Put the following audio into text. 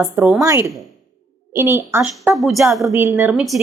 വസ്ത്രവുമായിരുന്നു. ഇനി അഷ്ടഭുജാകൃതിയിൽ.